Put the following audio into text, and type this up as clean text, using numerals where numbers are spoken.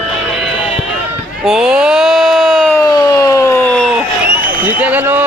ও জিতে গেল।